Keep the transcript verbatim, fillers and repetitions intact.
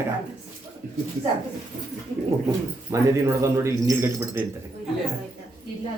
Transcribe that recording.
ಮನೆದಿ ನೋಡ್ದ ನೋಡಿ, ಇಲ್ಲಿ ನೀರು ಗಟ್ಟಿಬಿಟ್ಟಿದೆ ಅಂತಾರೆ. ಇಲ್ಲ.